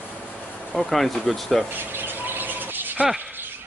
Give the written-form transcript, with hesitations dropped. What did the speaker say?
All kinds of good stuff. Ha!